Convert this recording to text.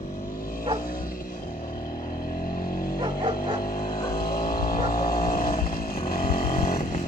(no speech)